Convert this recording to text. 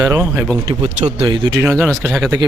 13 এবং টিপু 14 এই দুটি নৌযান আজকে ঢাকা থেকে।